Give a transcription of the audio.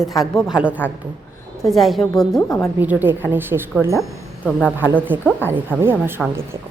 থাকবো, ভালো থাকবো। তো যাই হোক বন্ধু, আমার ভিডিওটা এখানেই শেষ করলাম। তোমরা ভালো থেকো আর এভাবেই আমার সঙ্গে থেকো।